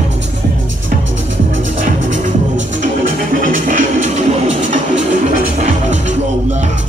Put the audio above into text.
Roll out.